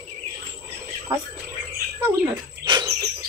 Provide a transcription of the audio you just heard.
Quase. Não, nada.